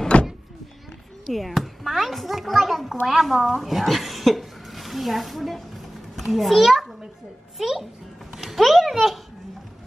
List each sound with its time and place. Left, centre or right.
0.1 s power windows: left
1.2 s a child's voice: centre